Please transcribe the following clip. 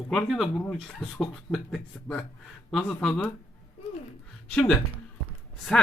Koklarken de burnun içine soktum neredeyse ben. Nasıl tadı? Şimdi sen.